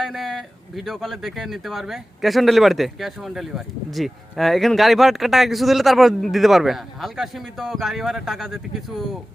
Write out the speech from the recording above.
অনলাইনে ভিডিও কলে দেখে নিতে পারবে। ক্যাশ অন ডেলিভারিতে? Cash on delivery. জি, এখানে গাড়ি ভাড়া টাকা কিছু দিলে তারপর দিতে পারবে। হালকা সীমিত গাড়ি ভাড়ার টাকা যদি কিছু।